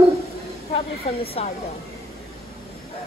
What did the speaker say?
Probably from the side though.